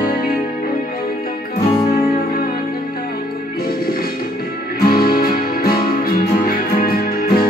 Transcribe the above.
Upang takas sa lahat ng takot ko.